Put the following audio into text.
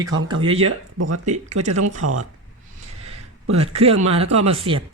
ของเก่าเยอะๆ ปกติก็จะต้องถอด เปิดเครื่องมาแล้วก็มาเสียบ